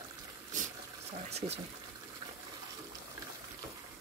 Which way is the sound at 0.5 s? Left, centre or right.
Right.